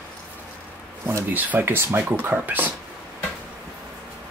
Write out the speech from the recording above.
One of these Ficus microcarpus.